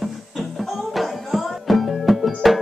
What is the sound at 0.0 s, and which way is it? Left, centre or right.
Music, centre.